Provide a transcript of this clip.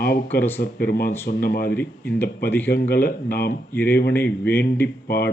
நாவுக்கரசர் பெருமான் சொன்ன மாதிரி இந்த பதிகங்களை நாம் இறைவனை வேண்டி பாட.